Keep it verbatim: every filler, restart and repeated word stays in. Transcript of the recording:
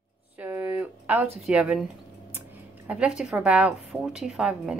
So out of the oven, I've left it for about forty-five minutes.